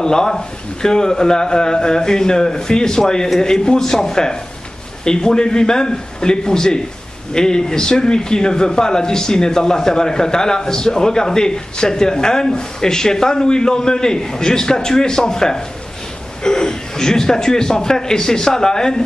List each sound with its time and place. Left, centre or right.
0.0 s a man's voice: centre